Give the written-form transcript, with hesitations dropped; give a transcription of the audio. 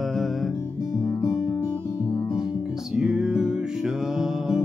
'Cause you shall.